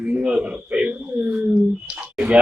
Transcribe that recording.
ఉంది కదా madam pipe.